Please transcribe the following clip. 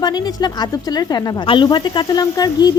বানিয়ে নিয়েছিলাম আতপ চালের ফেনা ভাত। আলু ভাতে কাঁচা লঙ্কার ঘি।